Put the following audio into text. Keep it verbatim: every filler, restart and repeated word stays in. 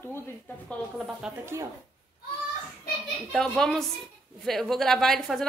Tudo, ele tá colocando a batata aqui, ó. Então vamos ver, eu vou gravar ele fazendo.